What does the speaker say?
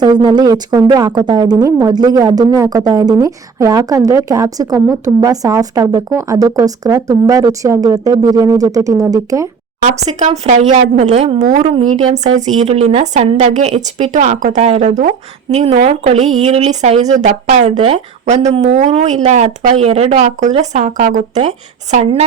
ಸೈಜ್ನಲ್ಲಿ ಹೆಚ್ಕೊಂಡು ಹಾಕೋತಾ ಇದ್ದೀನಿ. ಮೊದಲಿಗೆ ಅದನ್ನೇ ಹಾಕೋತಾ ಇದ್ದೀನಿ, ಯಾಕಂದರೆ ಕ್ಯಾಪ್ಸಿಕಮ್ಮು ತುಂಬ ಸಾಫ್ಟ್ ಆಗಬೇಕು, ಅದಕ್ಕೋಸ್ಕರ. ತುಂಬ ರುಚಿಯಾಗಿರುತ್ತೆ ಬಿರಿಯಾನಿ ಜೊತೆ ತಿನ್ನೋದಕ್ಕೆ. ಕ್ಯಾಪ್ಸಿಕಮ್ ಫ್ರೈ ಆದಮೇಲೆ 3 ಮೀಡಿಯಮ್ ಸೈಜ್ ಈರುಳ್ಳಿನ ಸಣ್ಣದಾಗೆ ಹೆಚ್ಚಿಬಿಟ್ಟು ಹಾಕೋತಾ ಇರೋದು. ನೀವು ನೋಡ್ಕೊಳ್ಳಿ, ಈರುಳ್ಳಿ ಸೈಜು ದಪ್ಪ ಇದ್ದರೆ ಒಂದು 3 ಇಲ್ಲ ಅಥವಾ 2 ಹಾಕಿದ್ರೆ ಸಾಕಾಗುತ್ತೆ. ಸಣ್ಣ.